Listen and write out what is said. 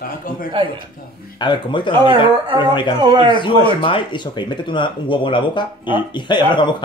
A ver, como dicen los americanos, if you smile, it's okay. Métete un huevo en la boca y abre la boca.